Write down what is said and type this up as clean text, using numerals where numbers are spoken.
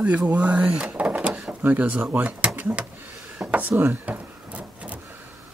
The other way, that goes that way. Okay, so.